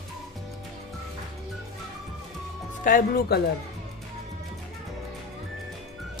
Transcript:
Sky blue colour.